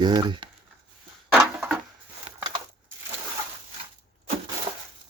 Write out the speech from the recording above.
Gari.